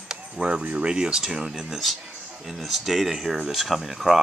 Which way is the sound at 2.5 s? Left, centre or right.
Centre.